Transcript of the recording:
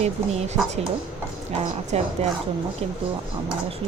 লেবু নিয়ে এসেছিল আচার দেওয়ার জন্য, কিন্তু আমার আসলে।